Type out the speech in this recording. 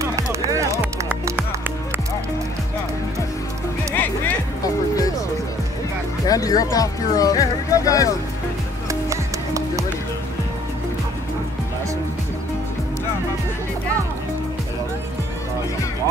Andy, you're up after. Yeah, here we go, guys. Get ready.